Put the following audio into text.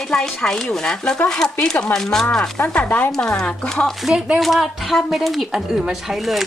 ไล่ใช้อยู่นะ แล้วก็happy กับมันมาก ตั้งแต่ได้มาก็เรียกได้ว่าแทบไม่ได้หยิบอันอื่นมาใช้เลย